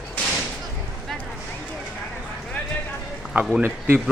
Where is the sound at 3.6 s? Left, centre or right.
Right.